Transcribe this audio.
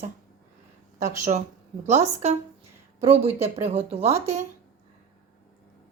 Так що, будь ласка, пробуйте приготувати.